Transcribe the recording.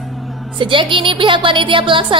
Sejak ini pihak panitia pelaksana